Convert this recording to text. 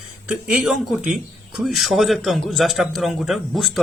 তো এই অঙ্কটি খুবই সহজ একটা অঙ্ক, জাস্ট আপনার অঙ্কটা বুঝতে।